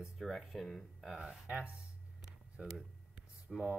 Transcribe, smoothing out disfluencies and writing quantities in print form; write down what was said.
This direction S, so the small.